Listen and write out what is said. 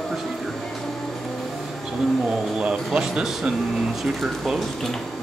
Procedure. So then we'll flush this and suture it closed and.